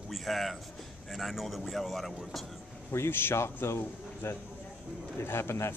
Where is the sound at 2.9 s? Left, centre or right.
Left.